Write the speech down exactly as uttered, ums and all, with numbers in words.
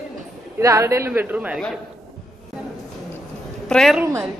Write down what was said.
ഇത് ആരുടെയും ബെഡ്റൂം ആയിരിക്കും, പ്രെയർ റൂം ആയിരിക്കും.